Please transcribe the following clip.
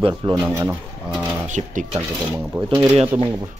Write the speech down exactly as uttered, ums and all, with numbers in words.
Overflow ng ano, uh, septic tank ito mga bro. Itong area na ito mga bro.